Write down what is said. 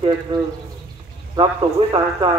71รับส่งผู้โดยสารจาก